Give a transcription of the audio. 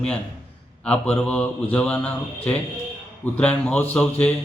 દરમિયાન આ પર્વ ઉજવવાના છે. ઉત્તરાયણ મહોત્સવ છે.